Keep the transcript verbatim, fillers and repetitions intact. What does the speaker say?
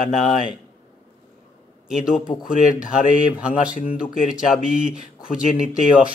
জানায়। এঁদো পুকুরের ধারে ভাঙা সিন্দুকের চাবি খুঁজে নিতে।